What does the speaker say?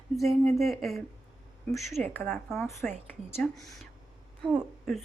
Üzerine de şuraya kadar falan su ekleyeceğim. Bu.